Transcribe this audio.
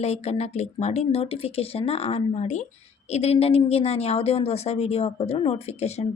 ಐಕನ್ನ click ಮಾಡಿ, ನೋಟಿಫಿಕೇಷನ್ನ on ಮಾಡಿ. ಇದರಿಂದ ನಿಮಗೆ ನಾನು ಯಾವುದೇ ಒಂದು ಹೊಸ ವೀಡಿಯೋ ಹಾಕಿದ್ರು ನೋಟಿಫಿಕೇಷನ್.